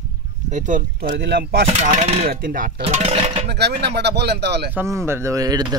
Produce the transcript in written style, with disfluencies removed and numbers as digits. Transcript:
এই তোর দিলাম 5টা, আর আমি তিনটা 8টা। আপনি গ্রামীণ নাম্বারটা বলেন তাহলে। চন্দন ভাই। এটা।